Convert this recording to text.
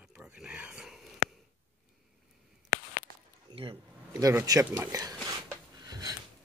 Broken half. Here, little chipmunk.